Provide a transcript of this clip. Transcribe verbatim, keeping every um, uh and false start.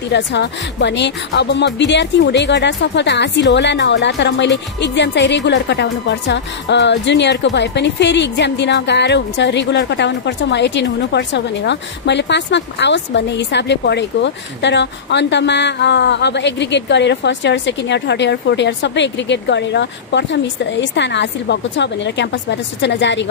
छ भने अब म विद्यार्थी हुँदै गर्दा सफलता हासिल होला नहोला, तर मैले इक्जाम चाहिँ रेगुलर कटाउनुपर्छ। जुनियरको भए पनि फेरि इक्जाम दिन गाह्रो हुन्छ, रेगुलर कटाउनुपर्छ, म एटेन्ड हुनुपर्छ भनेर मैले पास मार्क आओस् भन्ने हिसाबले पढेको। तर अन्तमा अब एग्रिगेट गरेर first year, second year, third year, fourth year सबै एग्रिगेट गरेर प्रथम स्थान हासिल भएको छ भनेर क्याम्पसबाट सूचना जारी।